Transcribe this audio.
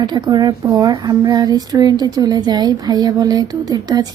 করার পর আমরা রেস্টুরেন্টে চলে যাই। ভাইয়া বলে তোদের তো আজকে